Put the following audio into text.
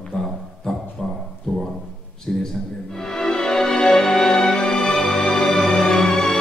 Tappaa tuon sinisen linnun.